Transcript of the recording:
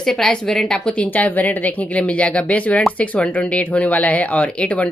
Price variant आपको 3-4 variant देखने के लिए मिल जाएगा। बेस वेरिएंट 6/128 होने वाला है और 8 1।